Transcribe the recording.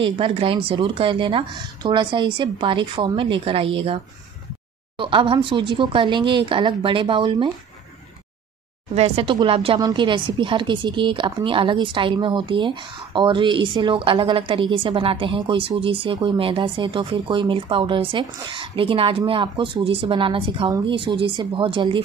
एक बार ग्राइंड ज़रूर कर लेना, थोड़ा सा इसे बारीक फॉर्म में लेकर आइएगा। तो अब हम सूजी को कर लेंगे एक अलग बड़े बाउल में। वैसे तो गुलाब जामुन की रेसिपी हर किसी की एक अपनी अलग स्टाइल में होती है और इसे लोग अलग अलग तरीके से बनाते हैं, कोई सूजी से, कोई मैदा से, तो फिर कोई मिल्क पाउडर से। लेकिन आज मैं आपको सूजी से बनाना सिखाऊंगी। सूजी से बहुत जल्दी।